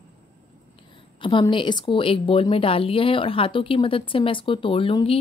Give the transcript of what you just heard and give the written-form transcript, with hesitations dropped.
अब हमने इसको एक बोल में डाल लिया है और हाथों की मदद से मैं इसको तोड़ लूँगी।